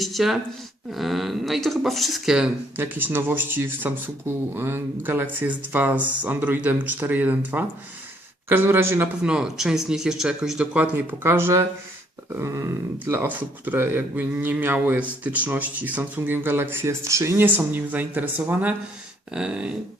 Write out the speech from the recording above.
No i to chyba wszystkie jakieś nowości w Samsungu Galaxy S2 z Androidem 4.1.2. W każdym razie na pewno część z nich jeszcze jakoś dokładniej pokażę dla osób, które jakby nie miały styczności z Samsungiem Galaxy S3 i nie są nim zainteresowane.